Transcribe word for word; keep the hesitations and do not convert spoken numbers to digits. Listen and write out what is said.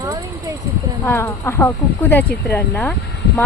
ಮಾವಿನಕಾಯಿ ಚಿತ್ರಾನ್ನ. ಆ, ಕುಕ್ಕುದ ಚಿತ್ರಾನ್ನ.